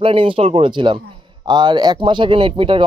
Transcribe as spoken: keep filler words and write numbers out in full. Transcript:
Line install করেছিলাম, আর এক মাস আগে নেট মিটার।